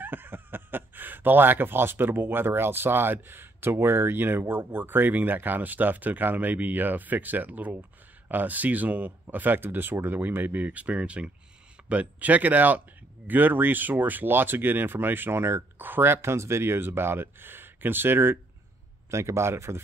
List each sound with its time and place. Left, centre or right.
0.0 s speech: right
19.0 s a man's voice: right